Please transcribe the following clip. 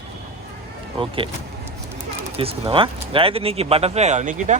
Okay, తీసుకుందామా? గాయత్రి, నీకు butterfly కావాలి నీకు?